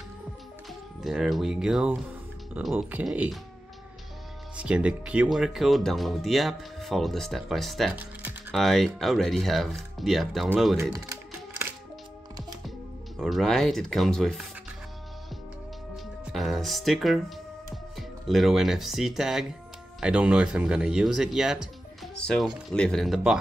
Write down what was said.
There we go. Okay. Scan the QR code, download the app, follow the step by step. I already have the app downloaded. Alright, it comes with a sticker, little NFC tag. I don't know if I'm gonna use it yet, so leave it in the box.